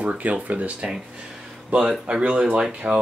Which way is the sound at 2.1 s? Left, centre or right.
Centre.